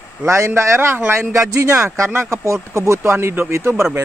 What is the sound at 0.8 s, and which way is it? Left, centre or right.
Speech, right.